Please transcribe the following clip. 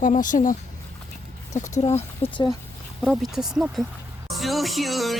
Maszyna, ta, która, wiecie, robi te snopy. To you.